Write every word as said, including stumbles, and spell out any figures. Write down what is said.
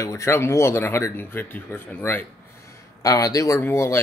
Which I'm more than a hundred fifty percent right. Uh, they were more like.